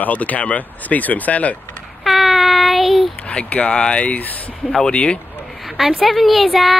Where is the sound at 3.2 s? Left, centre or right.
Left.